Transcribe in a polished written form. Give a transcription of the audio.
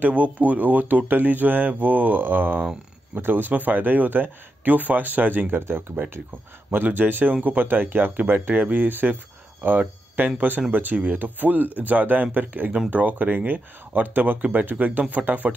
वो टोटली जो है वो मतलब उसमें फ़ायदा ही होता है कि वो फास्ट चार्जिंग करता है आपकी बैटरी को। मतलब जैसे उनको पता है कि आपकी बैटरी अभी सिर्फ 10% बची हुई है तो फुल ज़्यादा एम्पेयर एकदम ड्रॉ करेंगे और तब आपकी बैटरी को एकदम फटाफट।